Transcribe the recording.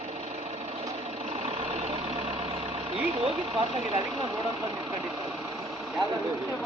ಈಗ ಹೋಗಿ ಪಾಸ್ ಆಗಿದೆ, ಅದಕ್ಕೆ ನಾನು ರೋಡಲ್ಲಿ ಬಂದು ನಿಂತ್ಕೊಂಡಿದ್ದು. ಯಾವ್ದಾದ್ರು.